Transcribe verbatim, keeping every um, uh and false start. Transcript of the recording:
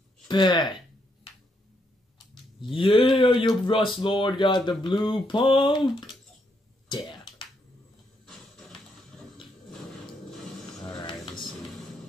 Bet. Yeah, your Rust Lord got the blue pump. Dab. Alright, let's see.